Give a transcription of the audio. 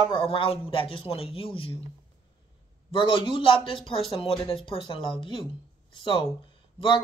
Around you that just want to use you. Virgo, you love this person more than this person love you. So, Virgo,